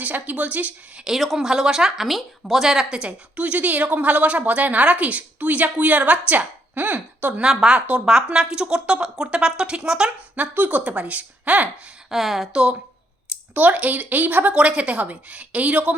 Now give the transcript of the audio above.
আর কি বলছিস? এইরকম ভালোবাসা আমি বজায় রাখতে চাই। তুই যদি এরকম ভালোবাসা বজায় না রাখিস, তুই যা কুইরার বাচ্চা, তোর না বা তোর বাপ না কিছু করতে পারতো ঠিক মতন, না তুই করতে পারিস। হ্যাঁ, তো তোর এইভাবে করে খেতে হবে, এইরকম।